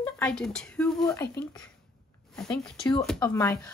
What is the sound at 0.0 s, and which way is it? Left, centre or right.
Speech, centre.